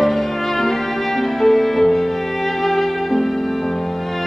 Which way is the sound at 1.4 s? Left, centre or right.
Centre.